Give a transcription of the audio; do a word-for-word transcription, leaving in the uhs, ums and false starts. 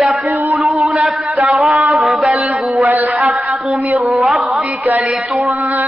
يقولون افتراه بل هو الحق من ربك لتنذر.